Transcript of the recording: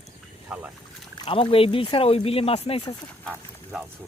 শালায়। আমাকে এই বিল ছাড়া ওই বিলে মাছ নাই চাচা? আছে, জাল।